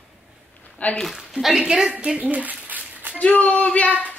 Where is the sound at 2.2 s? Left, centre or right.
Right.